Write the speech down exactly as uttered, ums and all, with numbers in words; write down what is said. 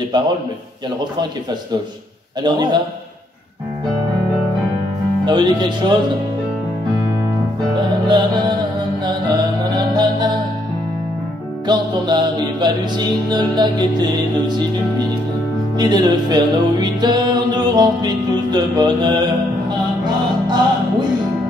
Les paroles, mais il y a le refrain qui est fastoche. Allez, on y va. Ça vous dit quelque chose? Quand on arrive à l'usine, la gaieté nous illumine. L'idée de faire nos huit heures nous remplit tous de bonheur. Ah, ah, ah, oui.